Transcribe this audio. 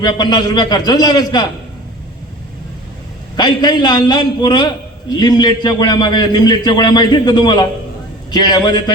रुपया 50 रुपया खर्चच लागच का? काही काही लहान लहान पोरं लिमलेटच्या गोळ्या मागायच्या. निमलेटच्या गोळ्या माहिती आहेत का तुम्हाला? खेड्यामध्ये.